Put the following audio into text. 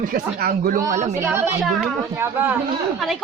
Kasing anggulong alam eh. Ang gulo mo. Aray.